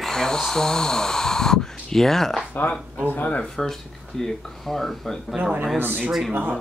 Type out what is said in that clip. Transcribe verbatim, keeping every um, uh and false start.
Hailstorm or Yeah. I thought, I thought at first it could be a car, but like a No, and it was straight random eighteen up.